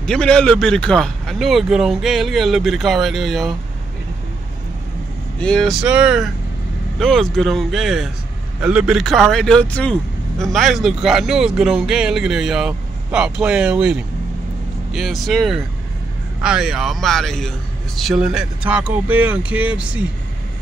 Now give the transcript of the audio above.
Give me that little bit of car. I know it's good on gas. Look at that little bit of car right there, y'all. Yes, sir. Know it's good on gas. That little bit of car right there, too. A nice little car. I know it's good on gas. Look at that, y'all. Stop playing with him. Yes, sir. All right, y'all. I'm out of here. Just chilling at the Taco Bell and KFC.